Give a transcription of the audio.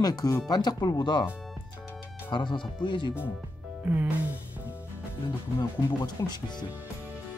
그 반짝불보다 갈아서 다 뿌얘지고 이런 데 보면 곰보가 조금씩 있어요.